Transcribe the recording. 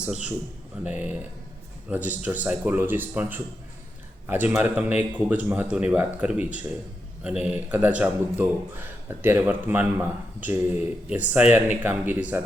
છું અને registered psychologist પણ છું. આજે મારે તમને એક ખૂબ જ મહત્ત્વની વાત કરવી છે અને કદાચ આ મુદ્દો અત્યારે વર્તમાનમાં જે એસઆઈઆરની કામગીરી સાથે.